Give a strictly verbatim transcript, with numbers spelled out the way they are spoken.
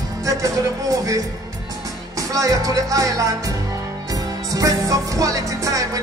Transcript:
Take you to the movie, fly you to the island, spend some quality time with.